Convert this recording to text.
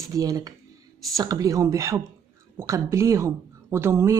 ديالك، استقبليهم بحب وقبليهم وضميهم.